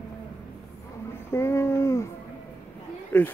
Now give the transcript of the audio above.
It's